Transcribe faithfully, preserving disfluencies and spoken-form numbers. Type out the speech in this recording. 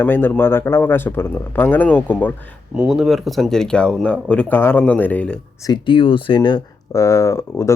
നിർമ്മാതാക്കൾ അവകാശപ്പെടുന്നത്. അപ്പോൾ അങ്ങനെ നോക്കുമ്പോൾ മൂന്ന് പേർക്ക് സഞ്ചരിക്കാവുന്ന ഒരു കാർ എന്ന നിലയിൽ സിറ്റി യൂസിന് ഉതകുന്ന.